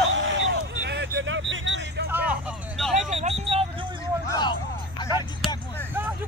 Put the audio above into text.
Yeah, not a pick, please. Don't count. No. JJ, let me over do what you want to do. I gotta get back one. No, you.